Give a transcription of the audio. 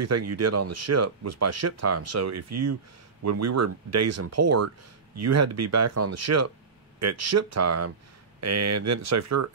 Everything you did on the ship was by ship time. So when we were days in port, you had to be back on the ship at ship time. And then, so if you're